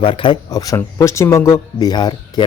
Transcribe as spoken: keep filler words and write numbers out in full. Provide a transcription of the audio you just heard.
খায়? অপশন পশ্চিমবঙ্গ, বিহার, কেরালা।